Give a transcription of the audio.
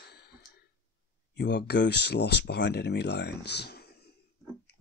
You are ghosts lost behind enemy lines.